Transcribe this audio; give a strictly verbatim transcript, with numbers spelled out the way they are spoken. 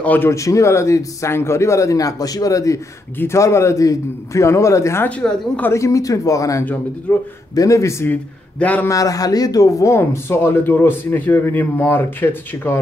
آجرچینی بلدی، سنگکاری بلدی، نقاشی بلدی، گیتار بلدی، پیانو بلدی، هر چی بلدی، اون کاری که می‌تونید واقعا انجام بدید رو بنویسید. در مرحله دوم سوال درست اینه که ببینیم market چیکار.